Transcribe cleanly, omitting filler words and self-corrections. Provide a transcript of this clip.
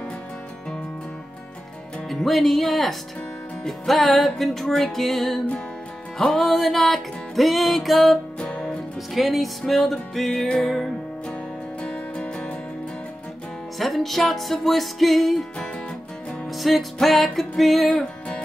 And when he asked if I've been drinking, all that I could think of was, can he smell the beer? 7 shots of whiskey, a 6-pack of beer.